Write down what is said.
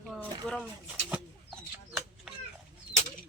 Borom.